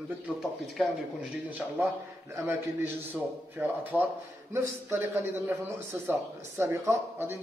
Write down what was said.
نبدلوا ال tapis كامل يكون جديد ان شاء الله. الأماكن اللي جلسوا فيها الأطفال نفس الطريقة اللي درنا في المؤسسة السابقة غادي.